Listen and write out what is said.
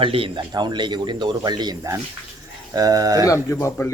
பள்ளியும் தான், டவுனில் இருக்கக்கூடிய இந்த ஒரு பள்ளியும் தான்.